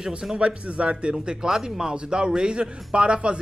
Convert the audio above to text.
Você não vai precisar ter um teclado e mouse da Razer para fazer